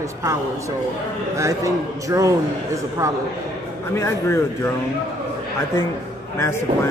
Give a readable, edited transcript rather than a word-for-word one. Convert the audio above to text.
His power. So I think Drone is a problem. I mean, I agree with Drone. I think Master Plan.